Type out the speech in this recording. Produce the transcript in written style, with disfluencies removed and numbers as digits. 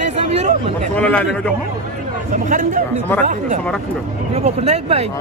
500 euros man. Man su ma la laajee nga jox ma. Sama xarit nga. Sama rakk nga, sama rakk nga. Ñoo bokk ndey ak baay.